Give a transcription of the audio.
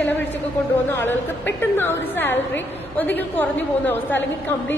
ചെലവഴിച്ചൊക്കെ കൊണ്ടുപോകുന്ന ആളുകൾക്ക് പെട്ടെന്ന് ആ ഒരു സാലറി ഒന്നെങ്കിൽ കുറഞ്ഞു പോകുന്ന അവസ്ഥ, അല്ലെങ്കിൽ കംപ്ലീറ്റ്.